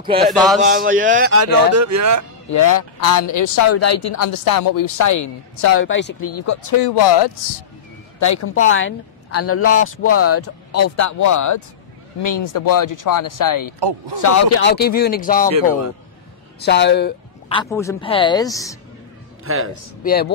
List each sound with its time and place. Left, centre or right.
0.2 s speech: centre
0.6 s speech: centre; by 2.2 s right
2.5 s a woman's voice: left
7.2 s speech: left
8.2 s speech: left
8.5 s a woman's voice: left
13.7 s speech: right
14.2 s a woman's voice: left
14.6 s speech: centre
16.6 s speech: left
19.4 s speech: right
20.0 s speech: centre